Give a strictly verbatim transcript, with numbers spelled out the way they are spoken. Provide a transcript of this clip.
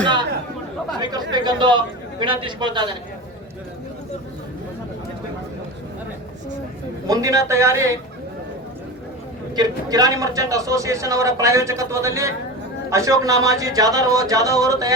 ಸ್ವೀಕರಿಸಬೇಕೆಂದು ವಿನಂತಿಸಿಕೊಳ್ತಾ ಇದ್ದೇನೆ. ಮುಂದಿನ ತಯಾರಿ ಕಿರ್- ಕಿರಾಣಿ ಮರ್ಚೆಂಟ್ ಅಸೋಸಿಯೇಷನ್ ಅವರ ಪ್ರಾಯೋಜಕತ್ವದಲ್ಲಿ ಅಶೋಕ್ ನಾಮಾಜಿ ಜಾಧವ್ ಜಾಧವ್ ಅವರು ತಯಾರಿ.